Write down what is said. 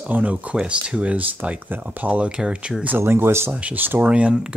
Ono Quist, who is like the Apollo character. He's a linguist slash historian.